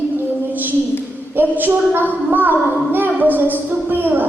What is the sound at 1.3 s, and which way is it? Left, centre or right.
A woman's voice, right.